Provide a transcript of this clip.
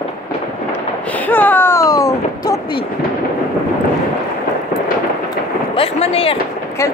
Zo, toppie. Leg maar neer. Ik kan